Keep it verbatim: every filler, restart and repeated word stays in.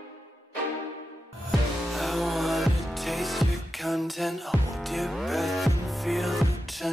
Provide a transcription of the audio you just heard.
I wanna taste your content, hold your breath and feel the tension.